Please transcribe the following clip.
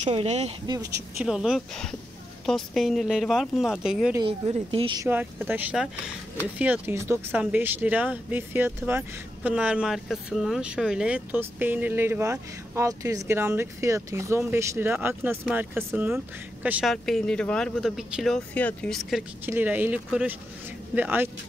Şöyle 1,5 kiloluk tost peynirleri var. Bunlar da yöreye göre değişiyor arkadaşlar. Fiyatı 195 lira bir fiyatı var. Pınar markasının şöyle tost peynirleri var. 600 gramlık fiyatı 115 lira. Aknas markasının kaşar peyniri var. Bu da 1 kilo, fiyatı 142 lira 50 kuruş. Ve